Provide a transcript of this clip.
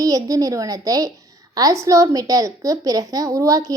எஃகு நிறுவனத்தை அர்சலோர்மிட்டலுக்கு பிறகு உருவாக்கியது.